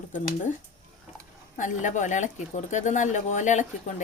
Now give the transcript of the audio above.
കൊടുക്കുന്നുണ്ട്. നല്ല പോലെ ഇളക്കി കൊടുക്കുക. ഇത് നല്ല പോലെ ഇളക്കിക്കൊണ്ട്.